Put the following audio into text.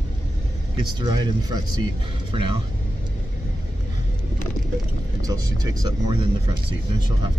Gets to ride in the front seat for now. Until she takes up more than the front seat. Then she'll have